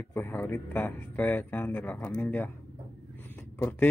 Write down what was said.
Pues ahorita estoy acá de la familia Portillo.